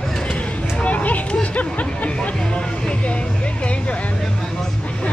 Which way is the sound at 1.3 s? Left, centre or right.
Left.